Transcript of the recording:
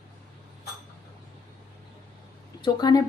ચોખાને.